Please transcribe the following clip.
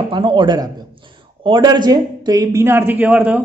આપવાનો ઓર્ડર આપ્યો. ઓર્ડર છે તો એ બિન આર્થિક વ્યવહાર થયો.